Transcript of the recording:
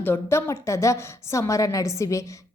ದೊಡ್ಡ ಮಟ್ಟದ ಸಮರ ನಡೆಸಿವೆ.